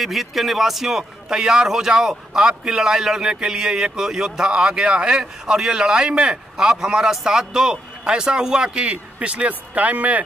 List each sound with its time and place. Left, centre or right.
0.0 s a man's voice: centre; by 10.2 s right